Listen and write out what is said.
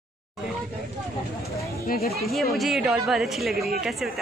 ये मुझे ये डॉल बहुत अच्छी लग रही है, कैसे बता।